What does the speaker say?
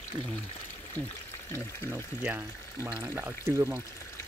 បាទនេះណូគីយ៉ាបាទហ្នឹងដាក់ឲ្យជឿហ្មង។